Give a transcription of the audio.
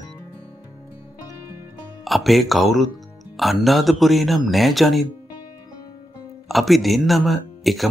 අපේ කවුරුත් අනුරාධපුරේ නම් නෑ ජනිත්. අපි දෙන්නම එකම.